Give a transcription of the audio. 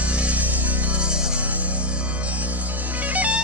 (no speech)